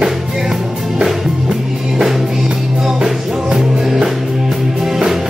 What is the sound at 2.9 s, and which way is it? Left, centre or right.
Music, centre.